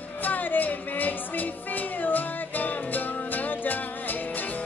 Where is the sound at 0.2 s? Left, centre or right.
Left.